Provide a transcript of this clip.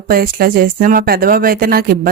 Paste లా చేస్తే మా పెద్దబాబు అయితే నాకు ఇబ్బంది.